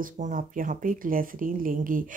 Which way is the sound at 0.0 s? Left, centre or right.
Right.